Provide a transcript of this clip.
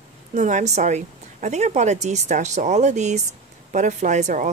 No, I'm sorry. I think I bought a destash, so all of these butterflies are all